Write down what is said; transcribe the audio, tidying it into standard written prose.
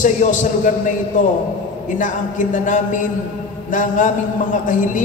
Sa iyo sa lugar na ito, inaangkin na namin na ang aming mga kahilingan.